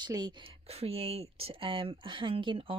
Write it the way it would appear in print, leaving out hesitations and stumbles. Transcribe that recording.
Actually create a hanging on.